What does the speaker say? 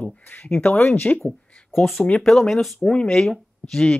Então eu indico consumir pelo menos 1,5 de